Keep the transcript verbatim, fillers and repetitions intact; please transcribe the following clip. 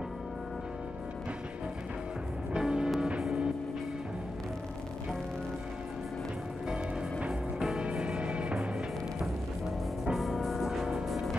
(no speech)